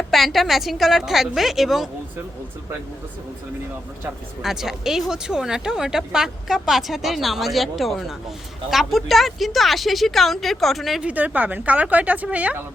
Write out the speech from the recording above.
প্যান্টটা matching colour থাকবে এবং হোলসেল প্রাইস বলতেছি, হোলসেল মিনিমাম আপনার 4 পিস করে। আচ্ছা, এই হচ্ছে ওড়নাটা। ওড়নাটা পাক্কা 5 হাতের নামাজি একটা ওড়না। কাপড়টা কিন্তু 80-80 কাউন্টের কটনের ভিতরে পাবেন। কালার কয়টা আছে ভাইয়া? কালার।